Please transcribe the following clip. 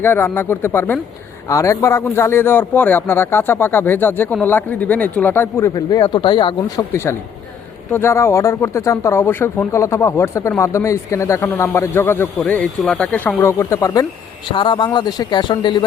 রান্না করতে পারবেন। আর একবার আগুন জ্বালিয়ে দেওয়ার পরে আপনারা কাঁচা পাকা ভেজা যে কোনো লাকড়ি দিবেন, এই চুলাটাই পুড়ে ফেলবে, এতটাই আগুন শক্তিশালী। তো যারা অর্ডার করতে চান তারা অবশ্যই ফোন কল অথবা হোয়াটসঅ্যাপের মাধ্যমে স্ক্রিনে দেখানো নাম্বারে যোগাযোগ করে এই চুলাটাকে সংগ্রহ করতে পারবেন। সারা বাংলাদেশে cash on delivery.